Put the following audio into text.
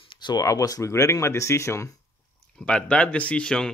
So I was regretting my decision, but that decision